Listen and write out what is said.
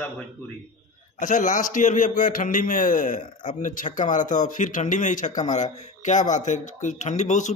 भोजपुरी। अच्छा, last year भी आपका ठंडी में आपने छक्का मारा था और फिर ठंडी में ही छक्का मारा, क्या बात है? ठंडी बहुत।